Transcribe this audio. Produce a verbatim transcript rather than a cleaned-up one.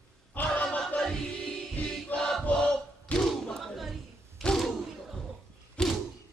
Ala Makaliʻi i ka pō, hū Makaliʻi, hū i ka pō, hū.